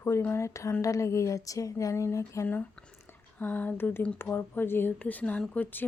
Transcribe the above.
পরিমাণে ঠান্ডা লেগে যাচ্ছে, জানি না কেন। আর দুদিন পর পর যেহেতু স্নান করছি।